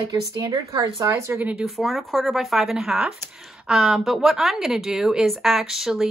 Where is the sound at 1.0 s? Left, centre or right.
Right.